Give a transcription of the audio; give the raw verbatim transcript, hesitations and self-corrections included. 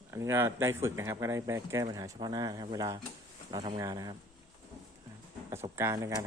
อันนี้ก็ได้ฝึกนะครับ ก็ได้แก้ปัญหาเฉพาะหน้านะครับ เวลาเราทำงานนะครับ ประสบการณ์ในการ